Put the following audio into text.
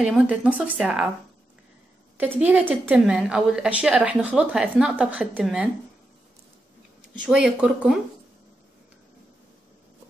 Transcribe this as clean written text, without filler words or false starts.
لمدة نصف ساعة. تتبيلة التمن أو الأشياء راح نخلطها أثناء طبخ التمن: شوية كركم.